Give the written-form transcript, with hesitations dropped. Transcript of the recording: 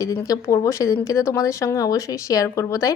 যেদিনকে পরবো সেদিনকে তো তোমাদের সঙ্গে অবশ্যই শেয়ার করবো, তাই।